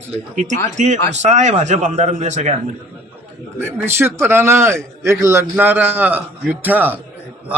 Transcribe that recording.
किती किती उत्साह आहे भाजप आमदारांमध्ये सगळ्यांमध्ये? निश्चितपणानं एक लढणारा योद्धा.